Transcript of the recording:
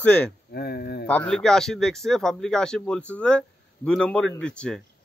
পাবলিকে আসি দেখছে, পাবলিকে আসি বলছে যে 2 নম্বর ইট দিচ্ছে।